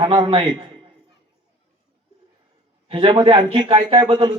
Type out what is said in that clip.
राहणार नाहीत. ह्याच्यामध्ये आणखी काय काय बदल?